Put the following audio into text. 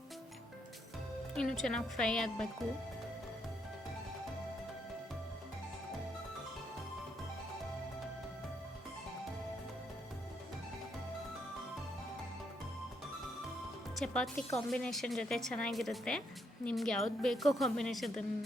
ಇನ್ನು ಚೆನ್ನಾಗಿ ಫ್ರೈ ಆಗಬೇಕು. ಚಪಾತಿ ಕಾಂಬಿನೇಷನ್ ಜೊತೆ ಚೆನ್ನಾಗಿರುತ್ತೆ. ನಿಮ್ಗೆ ಯಾವ್ದು ಬೇಕೋ ಕಾಂಬಿನೇಷನ್.